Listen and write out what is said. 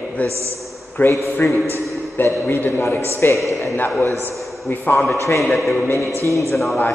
This great fruit that we did not expect, and that was we found a trend that there were many teens in our life.